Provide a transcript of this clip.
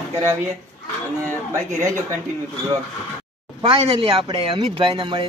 કરાવીએ અને બાકી રહેજો continue vlog. Finally આપણે અમિતભાઈને મળી.